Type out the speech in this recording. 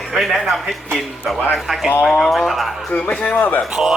ไม่แนะนำให้กินแต่ว่าถ้ากินไปก็ไม่อันตราย คือไม่ใช่ว่าแบบพอ